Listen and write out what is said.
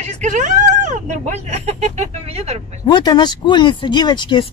Я скажу, нормально. У меня нормально. Вот она, школьница, девочки.